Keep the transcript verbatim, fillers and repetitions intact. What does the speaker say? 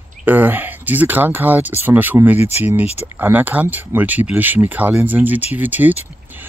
Äh, diese Krankheit ist von der Schulmedizin nicht anerkannt, multiple Chemikaliensensitivität.